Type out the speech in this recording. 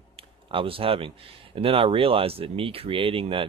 I was having. And then I realized that me creating that